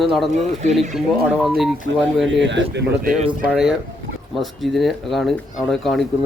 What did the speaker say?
നടന്ന് ക്ഷീണിക്കുമ്പോൾ അവിടെ വന്നിരിക്കുവാൻ വേണ്ടിയിട്ട് ഇവിടുത്തെ ഒരു പഴയ മസ്ജിദിനെ ആണ് അവിടെ കാണിക്കുന്നത്.